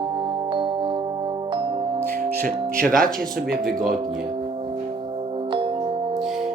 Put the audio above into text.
Siadacie sobie wygodnie.